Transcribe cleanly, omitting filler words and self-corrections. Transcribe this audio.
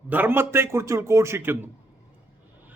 ധർമ്മത്തെക്കുറിച്ച് ഉദ്ഘോഷിക്കുന്നു.